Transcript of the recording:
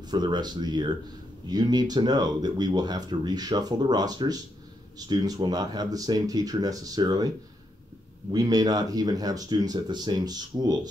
For the rest of the year, you need to know that we will have to reshuffle the rosters. Students will not have the same teacher necessarily. We may not even have students at the same school.